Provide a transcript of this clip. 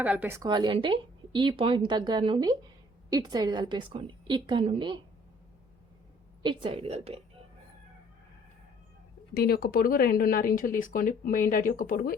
కలిపేసుకోవాలి అంటే ఈ పాయింట్ దగ్గర నుండి ఇటు సైడ్ కలిపేసుకోండి, ఇక్కడ నుండి ఇటు సైడ్ కలిపేయండి. దీని యొక్క పొడుగు 2.5 ఇంచులు తీసుకోండి, మెయిన్ డాట్ యొక్క పొడుగు.